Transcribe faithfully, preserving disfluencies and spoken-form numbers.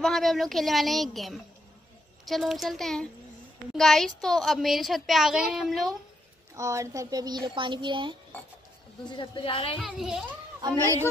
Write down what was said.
वहाँ पे हम लोग खेलने वाले हैं एक गेम। चलो चलते हैं गाइस। तो अब मेरे छत पे आ गए हैं हम लोग और इधर पे अभी ये लोग पानी पी रहे हैं। दूसरी छत पे जा रहे हैं। अब मेरी।